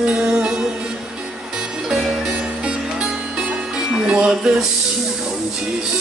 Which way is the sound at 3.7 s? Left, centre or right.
Centre.